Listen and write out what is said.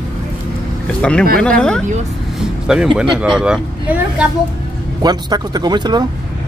Están bien buenas, ¿verdad? Dios. Están bien buenas, la verdad. Yo me lo acabo. ¿Cuántos tacos te comiste, Loro?